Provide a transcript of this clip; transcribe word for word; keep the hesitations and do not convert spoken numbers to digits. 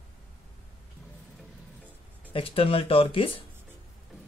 External torque is.